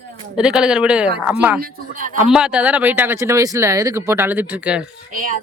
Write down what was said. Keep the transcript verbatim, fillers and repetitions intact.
எதுக்கு அழுகிற? விடு. அம்மா அம்மா அத்தா தானே போயிட்டாங்க சின்ன வயசுல. எதுக்கு போட்டு அழுதுட்டு இருக்க?